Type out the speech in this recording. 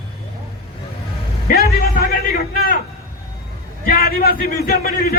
2 દિવસ આગળની ઘટના, જ્યાં આદિવાસી મ્યુઝિયમ બની રહ્યું છે.